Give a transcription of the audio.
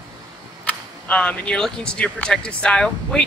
And you're looking to do a protective style, wait